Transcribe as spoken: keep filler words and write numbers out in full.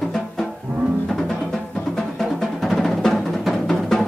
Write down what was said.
(no speech)